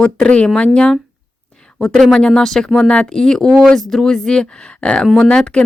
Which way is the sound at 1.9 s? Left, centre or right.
Centre.